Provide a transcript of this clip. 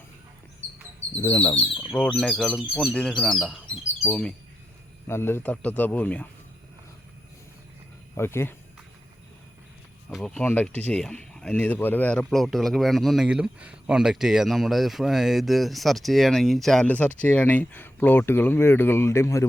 ഇത് കണ്ട, റോഡിനേക്കാളും പൊന്തി നിൽക്കണ ഭൂമി, നല്ലൊരു തട്ടത്ത ഭൂമിയാണ്. ഓക്കെ, അപ്പോൾ കോണ്ടാക്റ്റ് ചെയ്യാം. ഇനി ഇതുപോലെ വേറെ പ്ലോട്ടുകളൊക്കെ വേണമെന്നുണ്ടെങ്കിലും കോണ്ടാക്ട് ചെയ്യാം. നമ്മുടെ ഇത് സെർച്ച് ചെയ്യുകയാണെങ്കിൽ, ചാനൽ സെർച്ച് ചെയ്യുകയാണെങ്കിൽ പ്ലോട്ടുകളും വീടുകളുടെയും ഒരു.